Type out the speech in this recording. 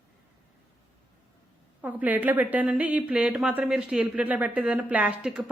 ఒక ప్లేట్లో పెట్టానండి. ఈ ప్లేట్ మాత్రం మీరు స్టీల్ ప్లేట్లో పెట్టి ఏదైనా ప్లాస్టిక్